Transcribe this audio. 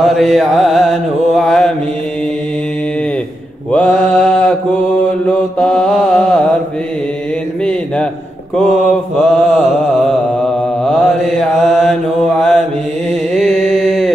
عنه عمي، وكل طرف من الكفار عنه عمي.